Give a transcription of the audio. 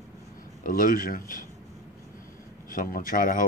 Illusions. So I'm going to try to hold.